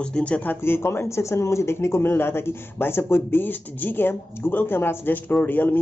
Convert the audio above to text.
कुछ दिन से था, क्योंकि कमेंट सेक्शन में मुझे देखने को मिल रहा था कि भाई साहब कोई best GKM Google camera suggest करो, रियलमी।